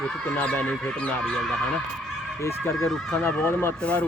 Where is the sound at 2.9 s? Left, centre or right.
Centre.